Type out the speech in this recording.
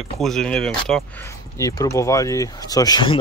kuzyn, nie wiem kto, i próbowali coś.